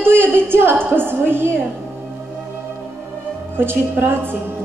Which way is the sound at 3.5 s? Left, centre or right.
Right.